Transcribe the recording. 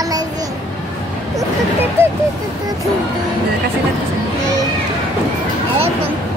Amazing. Kasih lihat ke sini. Elephant.